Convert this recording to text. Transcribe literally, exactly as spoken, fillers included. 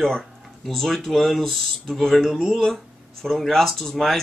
Nos oito anos do governo Lula, foram gastos mais